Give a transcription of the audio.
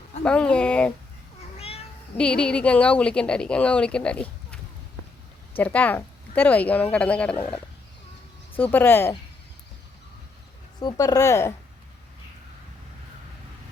മാങ്ങേ D D D, Ganga കുളിക്കണ്ടടി, Ganga കുളിക്കണ്ടടി. ചെറുക്കാ ഇത്ര വൈകണം. കിടന്ന് കിടന്ന് കിടന്ന്. Super super.